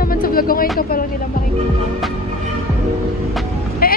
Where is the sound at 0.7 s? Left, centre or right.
Left.